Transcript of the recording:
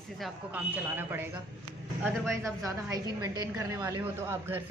इसी से आपको काम चलाना पड़ेगा। अदरवाइज़ आप ज़्यादा हाइजीन मेंटेन करने वाले हो तो आप घर।